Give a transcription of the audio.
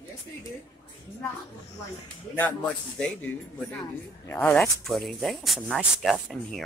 Yes, they do. Not like this. Not much that they do, but they do. Oh, that's pretty. They got some nice stuff in here.